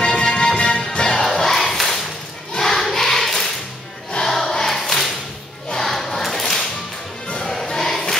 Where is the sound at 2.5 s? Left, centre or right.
Centre.